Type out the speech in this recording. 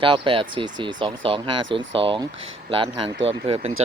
0984422502 ร้านห่างตัวอำเภอเบญจ